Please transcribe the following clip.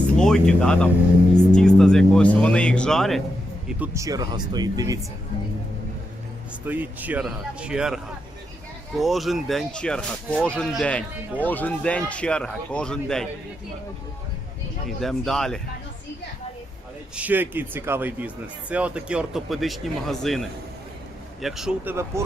Слойки, да, там, з тіста з якогось вони їх жарять. І тут черга стоїть, дивіться. Стоїть черга, черга. Кожен день черга, кожен день, кожен день черга, кожен день. Йдемо далі. Ще який цікавий бізнес. Це отакі ортопедичні магазини. Якщо у тебе поруч